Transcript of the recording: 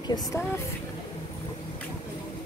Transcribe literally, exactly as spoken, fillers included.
Your stuff.